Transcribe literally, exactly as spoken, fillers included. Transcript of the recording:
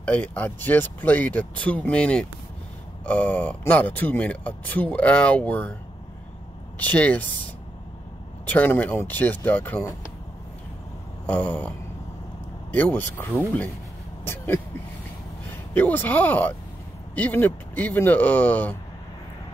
Hey, I just played a two minute, uh, not a two minute, a two hour chess tournament on chess dot com. Uh, it was grueling. It was hard. Even the, even the, uh,